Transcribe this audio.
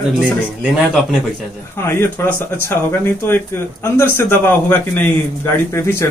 लेना है तो अपने पैसे से। हाँ, ये थोड़ा सा अच्छा होगा, नहीं तो एक अंदर से दबाव होगा कि नहीं गाड़ी पे भी।